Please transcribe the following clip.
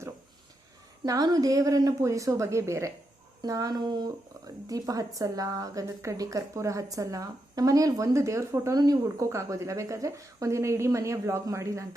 ನಾನು ದೇವರನ್ನು ಪೂಜಿಸೋ ಬಗೆ ಬೇರೆ. ನಾನು ದೀಪ ಹಚ್ಚಲ್ಲ, ಗಂಧದ ಕಡ್ಡಿ ಕರ್ಪೂರ ಹಚ್ಚಲ್ಲ. ನಮ್ಮ ಮನೆಯಲ್ಲಿ ಒಂದು ದೇವ್ರ ಫೋಟೋನು ನೀವು ಹುಡ್ಕೋಕ್ಕಾಗೋದಿಲ್ಲ. ಬೇಕಾದರೆ ಒಂದಿನ ಇಡೀ ಮನೆಯ ವ್ಲಾಗ್ ಮಾಡಿ ನಾನು.